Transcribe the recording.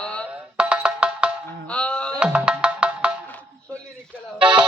சொல்லிருக்கலாம்.